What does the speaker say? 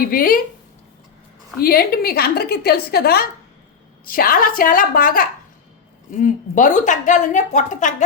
ఇవి ఏంటి మీకు అందరికీ తెలుసు కదా, చాలా చాలా బాగా బరువు తగ్గాలనే పొట్ట.